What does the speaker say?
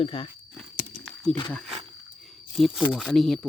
ค่ะ นี่เลยค่ะ เห็ดปวก อันนี้เห็ดป